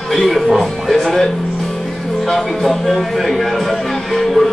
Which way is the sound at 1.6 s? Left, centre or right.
Centre.